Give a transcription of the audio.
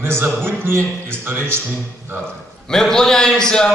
Незабутні історичні дати. Ми вклоняємося.